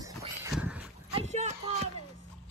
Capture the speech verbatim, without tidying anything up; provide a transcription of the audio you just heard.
I shot Thomas.